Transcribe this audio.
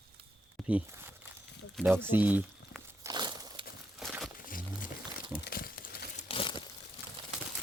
พี่ ดอกสี่